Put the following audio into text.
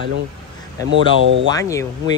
Luôn. Để mua đồ quá nhiều, nguyên.